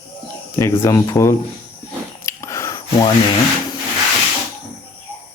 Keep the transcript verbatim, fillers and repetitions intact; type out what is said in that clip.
Example ওয়ানে।